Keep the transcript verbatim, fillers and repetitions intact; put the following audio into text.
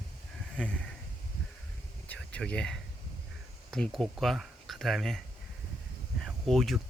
예, 저쪽에 분꽃과 그 다음에 오죽.